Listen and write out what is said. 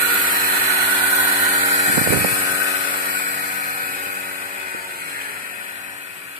(no speech)